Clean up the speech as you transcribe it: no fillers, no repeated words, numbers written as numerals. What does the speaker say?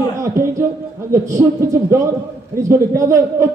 Archangel and the trumpet of God, and he's going to gather up.